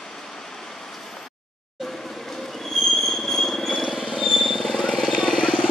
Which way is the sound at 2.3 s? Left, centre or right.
Centre.